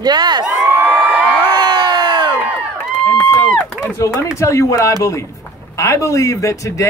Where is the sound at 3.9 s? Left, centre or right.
Left.